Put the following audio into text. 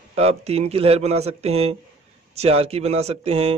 आप 3 की लहर बना सकते हैं, 4 की बना सकते हैं।